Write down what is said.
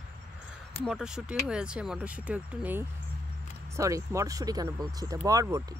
মটরশুঁটি হয়েছে, মটরশুঁটিও একটু নেই, সরি মটরশুঁটি কেন বলছি, এটা বরবটি।